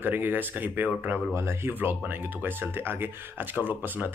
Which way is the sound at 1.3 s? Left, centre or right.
Right.